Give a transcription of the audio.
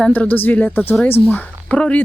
Центру дозвілля та туризму.